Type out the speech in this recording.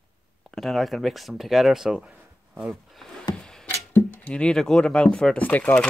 And then I can mix them together. So you need a good amount for it to stick all.